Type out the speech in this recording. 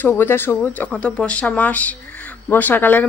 সবুজ আর সবুজ। এখন তো বর্ষা মাস, বর্ষাকালের।